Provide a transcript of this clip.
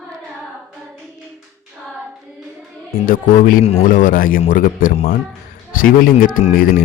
இந்த கோவிலின் மூலவராகிய முருகப்பெருமான் சிவலிங்கத்தின் மீது.